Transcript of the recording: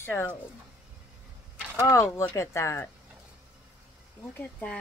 So, oh, look at that. Look at that.